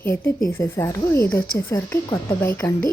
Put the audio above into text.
అయితే తీసేశారు. ఇది వచ్చేసరికి కొత్త బైక్ అండి.